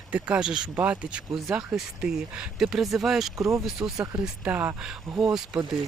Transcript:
Ти кажеш: "Батечку, захисти", ти призиваєш кров Ісуса Христа, Господи.